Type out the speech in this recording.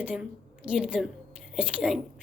Girdim. Eskiden.